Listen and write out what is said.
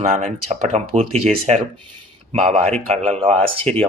చెప్పటం పూర్తి చేశారు. మా వారి కళ్ళల్లో ఆశ్చర్యం.